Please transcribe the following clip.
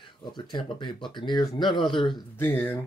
of the Tampa Bay Buccaneers, none other than